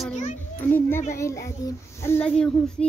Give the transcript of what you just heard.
عن النبأ العظيم الذي هم فيه.